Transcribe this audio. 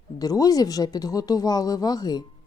Друзі вже підготували ваги.